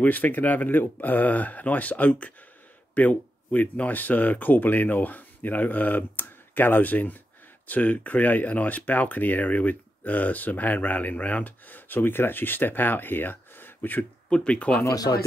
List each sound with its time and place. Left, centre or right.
0.0 s speech: left
14.3 s speech: left